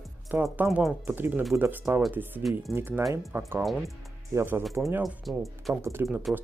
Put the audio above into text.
Та там вам потрібно буде вставити свій нікнейм, аккаунт. Я вже заповняв, ну, там потрібно просто.